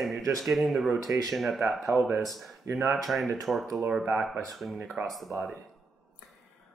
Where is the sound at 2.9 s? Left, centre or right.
Centre.